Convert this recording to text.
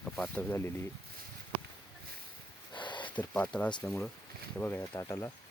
पातळ झालेली आहे. तर पातळ असल्यामुळं हे बघा या ताटाला.